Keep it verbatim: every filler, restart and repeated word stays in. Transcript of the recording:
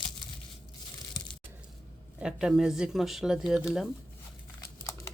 একটা ম্যাজিক মশলা দিয়ে দিলাম।